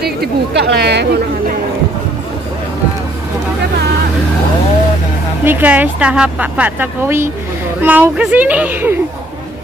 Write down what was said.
Dibuka lah. Nih guys, tahap Pak Jokowi mau ke sini.